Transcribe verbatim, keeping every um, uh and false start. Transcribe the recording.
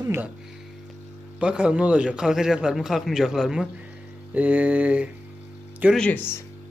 Da. Bakalım ne olacak? Kalkacaklar mı, kalkmayacaklar mı? Ee, göreceğiz.